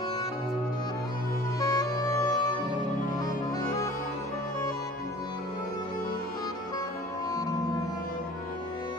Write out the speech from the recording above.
(no speech)